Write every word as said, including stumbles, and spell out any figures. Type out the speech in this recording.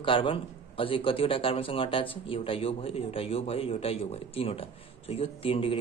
Carbon अझै कतिवटा कार्बनसँग attach छ? एउटा यो भयो, एउटा यो भयो, एउटा यो भयो, तिनवटा। सो यो तिन डिग्री।